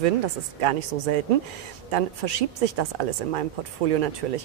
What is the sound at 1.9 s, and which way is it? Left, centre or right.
A woman's voice, right.